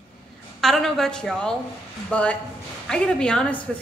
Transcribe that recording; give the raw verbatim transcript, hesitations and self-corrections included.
I don't know about y'all, but I gotta be honest with